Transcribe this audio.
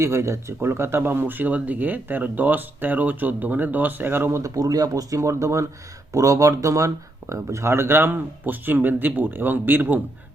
হয়ে যাচ্ছে। কলকাতা বা মুর্শিদাবাদ দিকে 13, 10, 13, 14 মানে 10, 11-র মধ্যে পুরুলিয়া, পশ্চিম বর্ধমান, পূর্ব বর্ধমান, ঝাড়গ্রাম, পশ্চিম মেদিনীপুর এবং বীরভূম।